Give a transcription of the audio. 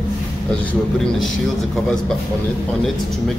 As you see, we're putting the shields, the covers back on it to make